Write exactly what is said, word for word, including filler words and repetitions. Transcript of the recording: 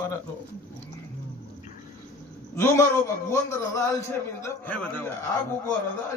મારા રોમ. જો મારો ભગવાન રજાલ છે મિંદર, આ ગોગો રજાલ.